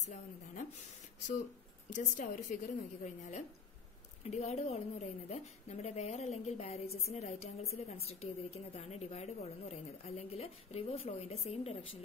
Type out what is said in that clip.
മനസ്സിലാവുന്നതാണ്. So just ആ ഒരു figure നോക്കിക്കഴിഞ്ഞാൽ ഡിവൈഡ് വാൾ എന്ന് പറയുന്നത് നമ്മുടെ വെയർ അല്ലെങ്കിൽ ബാരേജസിന് റൈറ്റ് ആംഗിൾസിൽ കൺസ്ട്രക്ട് ചെയ്തിരിക്കുന്നതാണ് ഡിവൈഡ് വാൾ എന്ന് പറയുന്നത്. അല്ലെങ്കിൽ റിവർ ഫ്ലോയിന്റെ സെയിം ഡയറക്ഷനിൽ.